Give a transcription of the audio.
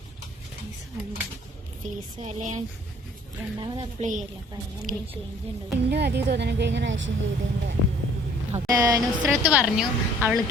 Fees അല്ലേ, ഞാൻ രണ്ടാമത് അപ്ലൈ ചെയ്യല്ല. അപ്പം അതിനെന്തെങ്കിലും ചേഞ്ച് ഉണ്ടോ? എന്റെ അധികം തോന്നണം കഴിഞ്ഞ പ്രാവശ്യം ചെയ്തതിന്റെ. നുസ്രത്ത് പറഞ്ഞു അവൾക്ക്.